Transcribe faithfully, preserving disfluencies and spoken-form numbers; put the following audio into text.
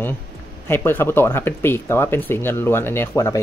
ไฮเปอร์คาบุโตะนะครับ เป็นปีกแต่ว่าเป็นสีเงินล้วน อันนี้ควรเอาไป